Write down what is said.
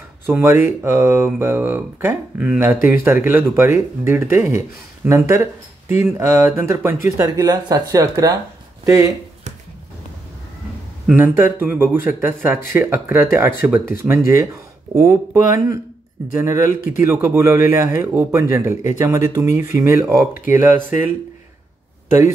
सोमवारी काय 23 तारखेला दुपारी 1:30 ते हे. नंतर 3, नंतर 25 तारखेला 711 ते, नंतर तुम्ही बघू शकता 711 ते 832. म्हणजे ओपन जनरल किती लोक बोलावलेले आहे. ओपन जनरल याच्यामध्ये तुम्ही फिमेल ऑप्ट केलं असेल तरी.